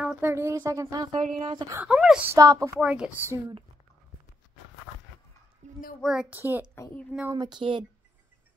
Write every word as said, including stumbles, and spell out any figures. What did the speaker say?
Now thirty-eight seconds, now thirty-nine seconds. I'm gonna stop before I get sued. Even though we're a kid, even though I'm a kid.